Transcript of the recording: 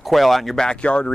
Quail out in your backyard or